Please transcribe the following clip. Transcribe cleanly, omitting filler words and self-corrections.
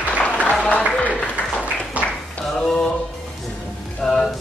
Terima kasih. Selalu.